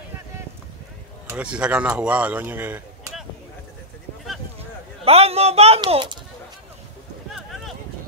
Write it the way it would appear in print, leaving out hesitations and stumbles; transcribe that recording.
A ver si saca una jugada, coño, que... ¡Vamos, vamos!